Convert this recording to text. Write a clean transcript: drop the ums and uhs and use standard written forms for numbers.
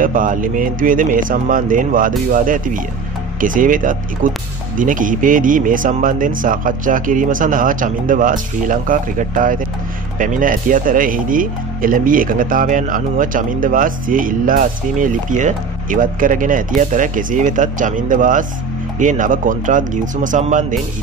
පාර්ලිමේන්තුවේද මේ සම්බන්ධයෙන් වාද විවාද ඇතිවිය. කෙසේ වෙතත් ඉකුත් දින කිහිපයේදී මේ සම්බන්ධයෙන් සාකච්ඡා කිරීම සඳහා චමින්ද වාස් ශ්‍රී ලංකා ක්‍රිකට් ආයතනයට පැමිණ ඇති අතර එහිදී එළඹී එකඟතාවයන් අනුව චමින්ද වාස් සිය ඉල්ලා අස්වීමේ ලිපිය ඉවත් කරගෙන ඇති අතර කෙසේ වෙතත් චමින්ද වාස්ගේ නව කොන්ත්‍රාත් ගිවිසුම සම්බන්ධයෙන්.